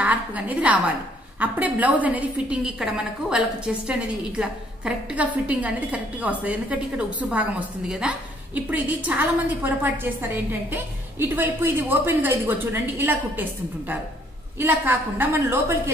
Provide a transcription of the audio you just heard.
Sharp అనేది రావాలి. అప్పుడే బ్లౌజ్ అనేది ఫిట్టింగ్ ఇక్కడ మనకు వాళ్ళకి చెస్ట్ అనేది ఇట్లా కరెక్ట్ గా ఫిట్టింగ్ అనేది కరెక్ట్ గా వస్తుంది. ఎందుకంటే ఇక్కడ ఉక్సు భాగం వస్తుంది కదా. ఇప్పుడు ఇది చాలా మంది పొరపాటు చేస్తారు ఏంటంటే ఇటువైపు ఇది ఓపెన్ గా ఇదిగో చూడండి ఇలా కుట్టేస్తుంటుంటారు. ఇలా కాకుండా మన లోపలికి